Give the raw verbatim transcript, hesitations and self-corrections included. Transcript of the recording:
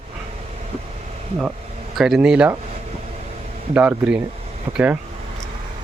കരിനീല, dark green. Okay.